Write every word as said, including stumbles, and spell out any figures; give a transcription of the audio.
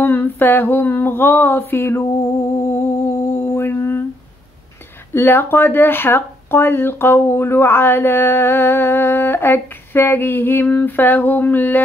فهم غافلون. لقد حق القول على أكثرهم فهم لا.